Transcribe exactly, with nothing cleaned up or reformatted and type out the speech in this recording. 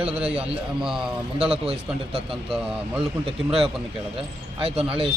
ಹೇಳಿದ್ರೆ ಅಲ್ಲಿ ಮ- ಮುಂದಾಳತ್ವ ವಹಿಸ್ಕೊಂಡಿರ್ತಕ್ಕಂಥ ಮರಳುಕುಂಟೆ ತಿಮ್ಮರಾಯಪ್ಪನ ಕೇಳಿದ್ರೆ, ಆಯಿತು, ನಾಳೆ.